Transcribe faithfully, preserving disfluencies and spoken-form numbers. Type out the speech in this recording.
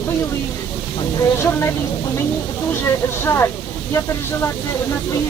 Били е, журналістку, мені дуже жаль. Я пережила це на своїй.